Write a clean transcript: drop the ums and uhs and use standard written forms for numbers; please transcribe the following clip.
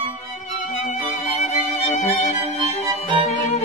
(no speech)